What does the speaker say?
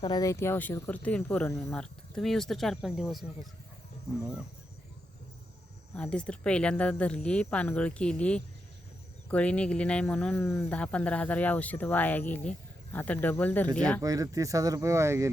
करायला ती औषध करतो आणि पोरण मी मारतो. तुम्ही येऊस तर 4-5 दिवस उगाच. बरं. आधीच तर पहिल्यांदा धरली, पानगळ केली, कळी निघली नाही म्हणून 10-15 हजार या औषध वाया गेली. आता डबल धरली. त्याचे पहिले 30,000 रुपये वाया गेले.